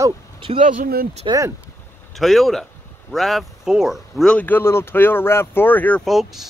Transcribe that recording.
Out 2010 Toyota RAV4. Really good little Toyota RAV4 here, folks.